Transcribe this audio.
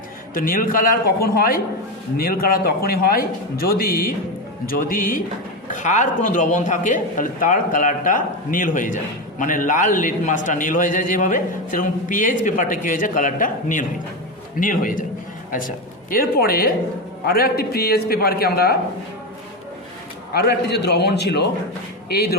তো নীল কালার কখন হয়? নীল কালার তখনই হয় যদি ক্ষার কোনো দ্রবণ থাকে, তাহলে তার কালারটা নীল হয়ে যায়। মানে লাল লিটমাসটা নীল হয়ে যায় যেভাবে, সেরকম পিএইচ পেপারটা কী হয়ে যায়? কালারটা নীল হয়ে যায়। আচ্ছা, এরপরে আরও একটি পিএইচ পেপারকে আমরা আরও একটি যে দ্রবণ ছিল, এই।